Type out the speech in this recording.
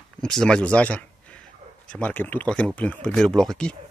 Não precisa mais usar, já marquei tudo, coloquei meu primeiro bloco aqui.